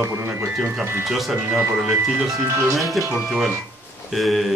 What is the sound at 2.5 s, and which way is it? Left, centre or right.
Speech, right.